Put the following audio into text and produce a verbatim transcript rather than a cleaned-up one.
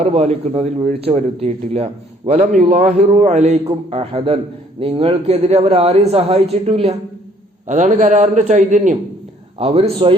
പാലിക്കുന്നതിൽ വീഴ്ച വരുത്തിയിട്ടില്ല. വലം യുലാഹിറു അലൈക്കും അഹദൻ, നിങ്ങൾക്കെതിരെ അവരാരെയും സഹായിച്ചിട്ടില്ല. അതാണ് കരാറിന്റെ ചൈതന്യം. അവർ സ്വയം.